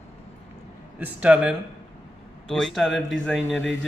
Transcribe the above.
স্টারের, তো স্টারের ডিজাইনের এই যে।